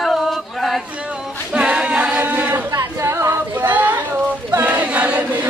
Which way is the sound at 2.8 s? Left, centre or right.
Right.